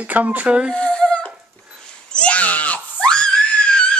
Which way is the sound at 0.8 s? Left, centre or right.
Centre.